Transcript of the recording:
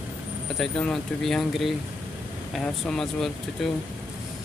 But I don't want to be hungry. I have so much work to do.